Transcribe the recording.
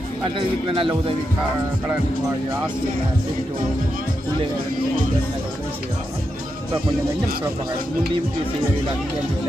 மற்ற இதுக்குள்ள நல்ல உதவி, கழக நிர்வாகி, ஆசிரியர்கள், பெற்றோர், பிள்ளைகள் நல்ல உதவி செய்கிறாங்க. இப்போ கொஞ்சம் கொஞ்சம் சிறப்பாக இருக்குது. முந்தியும் செய்யவில்லை.